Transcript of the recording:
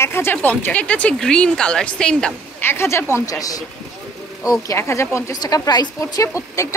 1050। একটা হচ্ছে green colour, same দাম 1050। ওকে, 1050 টাকা প্রাইস পড়ছে। প্রত্যেকটা।